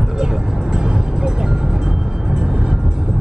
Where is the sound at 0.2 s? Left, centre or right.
Right.